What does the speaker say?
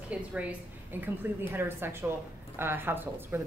Kids raised in completely heterosexual households where the